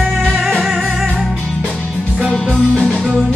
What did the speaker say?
子供。